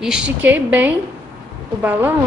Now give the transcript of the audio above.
E estiquei bem o balão.